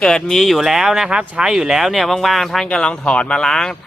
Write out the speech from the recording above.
เกิดมีอยู่แล้วนะครับ ใช้อยู่แล้วเนี่ยว่างๆท่านก็ลองถอดมาล้าง